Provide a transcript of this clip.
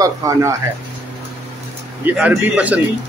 का खाना है। ये अरबी पसंद।